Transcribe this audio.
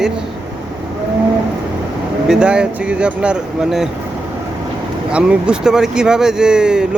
বিধায় হচ্ছে কি যে আপনার মানে আমি বুঝতে পারি কিভাবে যে।